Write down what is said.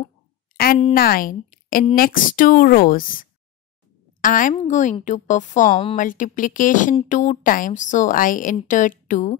and 9 in next two rows. I am going to perform multiplication 2 times, so I enter 2.